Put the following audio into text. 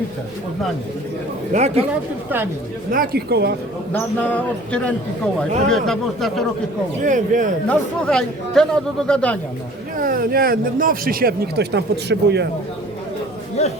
Poznanie. Na jakich, Na tym stanie. Na jakich kołach? Na od syrenki koła, jeszcze wiesz, na szerokich kołach. Wiem, wiem. No słuchaj, cena do dogadania, no. Nie, nie, nowszy siewnik ktoś tam potrzebuje. Jeszcze.